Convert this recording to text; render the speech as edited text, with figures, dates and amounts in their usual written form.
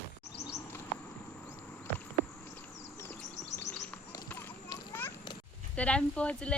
तर आम्ही पोहोचलो.